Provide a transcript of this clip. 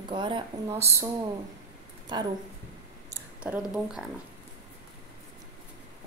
Agora o nosso tarô, tarô do Bom Karma.